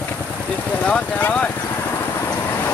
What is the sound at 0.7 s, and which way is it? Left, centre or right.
Vehicle, centre.